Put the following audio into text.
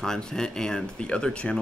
Content, and the other channel.